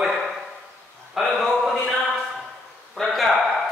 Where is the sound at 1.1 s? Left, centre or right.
Centre.